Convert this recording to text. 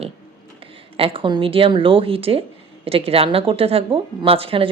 এখন মিডিয়াম লো হিটে এটাকে রান্না করতে থাকবো। মাঝখানে।